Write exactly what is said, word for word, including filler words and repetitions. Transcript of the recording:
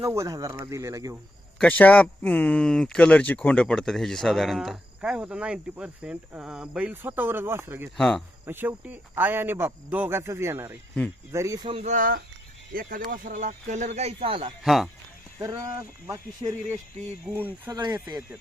नव्वद हजाराला दिलेला घेऊन. कशा अं, कलरची खोंड पडतात ह्याची साधारणतः? अं, काय होतं, नाईन्टी पर्सेंट बैल स्वतःवरच वासरं घेत. हां पण शेवटी आई आणि बाप दोघाच येणार आहे. हं. जरी समजा एखाद्या वासराला कलर गायचा आला हां तर बाकी शरीर, एष्टी, गुण सगळे ह्याचे येतात.